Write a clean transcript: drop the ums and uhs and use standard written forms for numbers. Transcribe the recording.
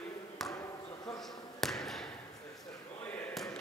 Хорошо.